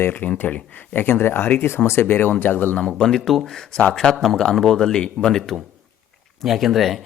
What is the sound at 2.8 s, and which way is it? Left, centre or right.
Speech, centre.